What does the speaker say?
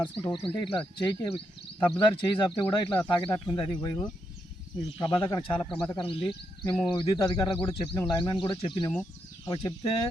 నడుచుకుంటూ పోతుంటే ఇట్లా చేయికి తప్పుదారి చేయి చాపితే కూడా ఇట్లా తాగేటట్లుంది అది వైరు. ఇది ప్రమాదకరం, చాలా ప్రమాదకరం ఉంది. మేము విద్యుత్ అధికారులకు కూడా చెప్పినాము, లైన్మ్యాన్ కూడా చెప్పినాము. అవి చెప్తే.